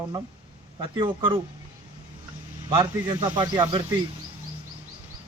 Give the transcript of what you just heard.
ఉన్నాం. ప్రతి ఒక్కరూ భారతీయ జనతా పార్టీ అభ్యర్థి.